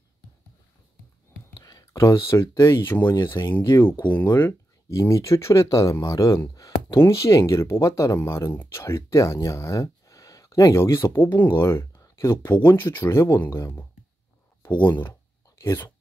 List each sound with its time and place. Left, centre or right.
1.6 s speech: left
4.8 s speech: left
12.0 s a sound: left
12.6 s speech: left